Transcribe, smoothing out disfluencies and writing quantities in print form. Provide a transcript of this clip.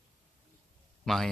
My.